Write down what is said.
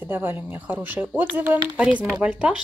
Давали мне хорошие отзывы. Харизма Вольтаж.